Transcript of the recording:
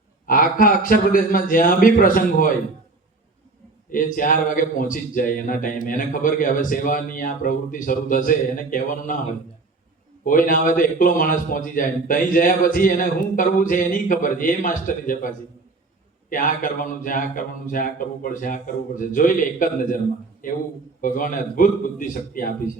આખા અક્ષર પ્રદેશમાં જ્યાં બી પ્રસંગ હોય એ 4 વાગે પહોંચી જ જાય એના ટાઈમે. એને ખબર કે હવે સેવાની આ પ્રવૃત્તિ શરૂ થશે, એને કહેવાનું ના હોય. કોઈ ના આવે તો એકલો માણસ પહોંચી જાય. ત્યાં ગયા પછી એને શું કરવું છે એની ખબર છે, એ માસ્ટરી છે પાછી કે આ કરવાનું છે, આ કરવાનું છે, આ કરવું પડશે, આ કરવું પડશે, જોઈ લે એક જ નજરમાં. એવું ભગવાને અદ્ભુત બુદ્ધિ શક્તિ આપી છે.